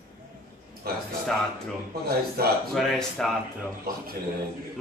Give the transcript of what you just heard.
Guarda Quest'altro. Ma che è stato? Guarda quest'altro. Ma te ne rendi?